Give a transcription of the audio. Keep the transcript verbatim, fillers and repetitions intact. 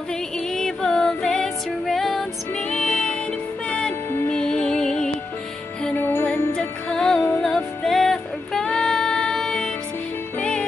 The evil that surrounds me defend me. And when the call of death arrives,